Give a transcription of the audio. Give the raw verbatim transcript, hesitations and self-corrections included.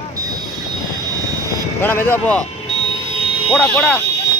போடா, மெதுவா போ, போடா போடா.